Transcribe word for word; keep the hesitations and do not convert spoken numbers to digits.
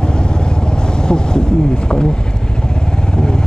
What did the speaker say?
通っていいんですかね。うん。